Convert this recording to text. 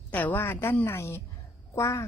แต่ว่าด้านในกว้าง